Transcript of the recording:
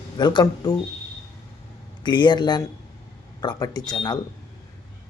Welcome to Clear Land Property channel.